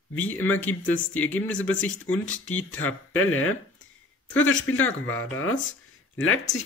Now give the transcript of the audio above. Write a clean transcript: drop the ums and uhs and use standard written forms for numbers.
Wie immer gibt es die Ergebnisübersicht und die Tabelle. Dritter Spieltag war das. Leipzig.